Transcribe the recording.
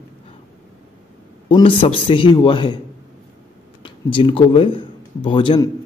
उन सबसे ही हुआ है जिनको वे भोजन।